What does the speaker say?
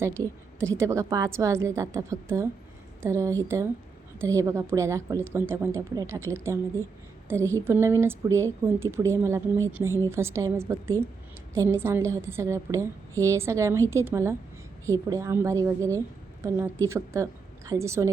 साठी. तर इथं बघा 5 वाजलेत आता फक्त. तर इथं तर हे बघा पुड्या दाखवलेत, कोणत्या कोणत्या पुड्या टाकलेत त्यामध्ये. तर ही पण नवीनच पुडी आहे, कोणती पुडी आहे मला पण माहीत नाही, मी फर्स्ट टाईमच बघते. त्यांनीच आणल्या होत्या सगळ्या पुड्या, हे सगळ्या माहिती आहेत मला, हे पुड्या आंबारी वगैरे, पण ती फक्त खालची सोने.